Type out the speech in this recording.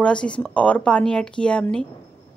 थोड़ा सा इसमें और पानी ऐड किया है हमने।